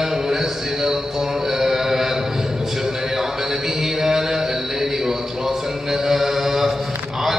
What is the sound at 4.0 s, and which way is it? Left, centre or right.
Mantra, centre.